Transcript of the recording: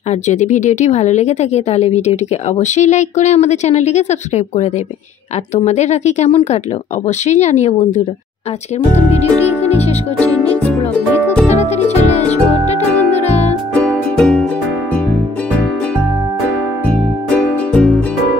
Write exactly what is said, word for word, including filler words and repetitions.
আর যদি ভিডিওটি ভালো লেগে থাকে তাহলে ভিডিওটিকে অবশ্যই লাইক করে আমাদের চ্যানেলটিকে সাবস্ক্রাইব করে দেবে। আর তোমাদের রাখি কেমন কাটলো অবশ্যই জানিও বন্ধুরা। আজকের মতন ভিডিওটি এখানে শেষ করছি। নেক্সট ব্লগ নিয়ে খুব তাড়াতাড়ি চলে আসবো। টাটা বন্ধুরা।